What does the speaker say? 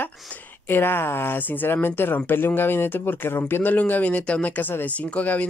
era sinceramente romperle un gabinete, porque rompiéndole un gabinete a una casa de 5 gabinetes.